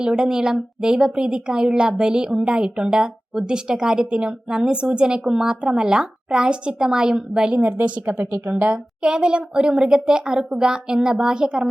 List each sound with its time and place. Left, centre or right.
0.0 s a woman's voice: centre
7.5 s speech: right
9.0 s a woman's voice: centre